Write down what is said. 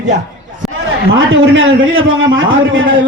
மாட்டு உரிமையாளர் வெளியில போங்க. மாட்டு உரிமையாளர்.